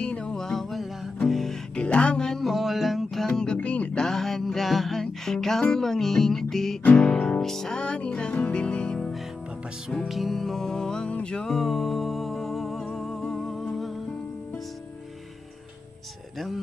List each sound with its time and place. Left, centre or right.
0.0 s music: left
0.5 s music: centre
1.8 s music: left
2.5 s music: centre
3.3 s music: centre
3.5 s music: left
3.9 s music: centre
7.8 s music: left
10.0 s music: centre
11.1 s music: left
11.4 s music: centre